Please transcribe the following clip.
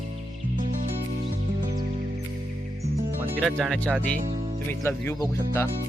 मंदिरात जाण्याच्या आधी तुम्ही इथला व्ह्यू बघू शकता.